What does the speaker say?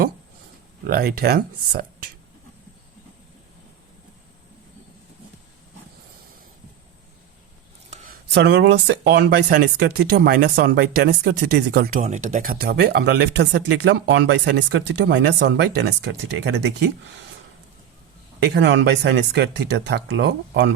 Right hand side. 6 নম্বর বলা হচ্ছে one by sine square theta minus one by tan square theta is equal to one, এটা দেখাতে হবে। আমরা left hand side লিখলাম one by sine square theta minus one by tan square theta. এখানে দেখি, এখানে one by sine square theta থাকলো, one.